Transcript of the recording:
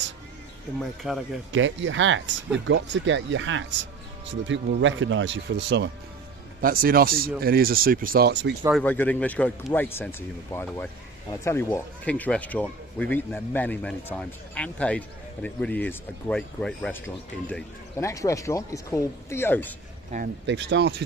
In my car again. Get your hat. You've got to get your hat so that people will recognise you for the summer. That's Enos, and he is a superstar. Speaks very, very good English. Got a great sense of humour, by the way. And I tell you what, King's Restaurant, we've eaten there many, many times and paid, and it really is a great, great restaurant indeed. The next restaurant is called Theo's, and they've started